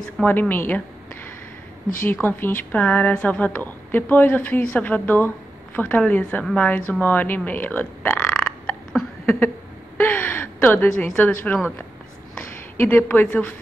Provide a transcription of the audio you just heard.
1h30 de Confins para Salvador. Depois eu fiz Salvador, Fortaleza, mais 1h30 lotada. Todas, gente, todas foram lotadas. E depois eu